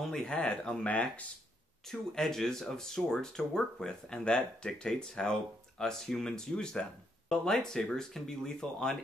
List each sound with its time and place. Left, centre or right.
0.3 s speech: left
1.9 s speech: centre